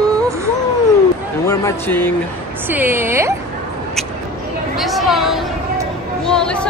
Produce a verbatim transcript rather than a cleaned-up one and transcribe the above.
And we're matching. See? This whole wall is.